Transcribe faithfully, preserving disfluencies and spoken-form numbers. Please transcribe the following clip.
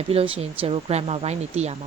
ပြီးလို့ရှိရင်ကျွန်တော် grammar ပိုင်းတွေသိရမှာ။